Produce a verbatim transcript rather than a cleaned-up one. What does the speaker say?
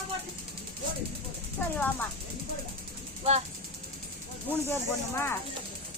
சரி வாமா. வா. மூணு பேர் போடணுமா?